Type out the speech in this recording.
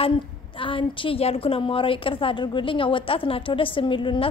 አንቺ እያልኩ ነው የማወራው፣ ይቅርታ አድርጉልኝ። ወጣት ናቸው፣ ደስ የሚሉ እናት።